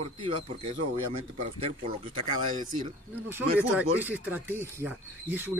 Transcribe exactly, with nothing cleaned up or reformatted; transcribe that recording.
Deportivas, porque eso obviamente para usted, por lo que usted acaba de decir, No, no son no es fútbol. Es estrategia y es una